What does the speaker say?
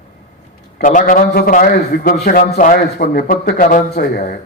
कलाकारांचं तर आहेच, दिग्दर्शकांचं आहेच, पण नेपथ्यकारांचंही आहे.